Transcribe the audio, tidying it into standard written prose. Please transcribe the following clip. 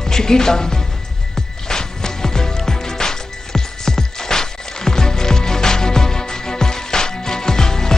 Չգիտեմ։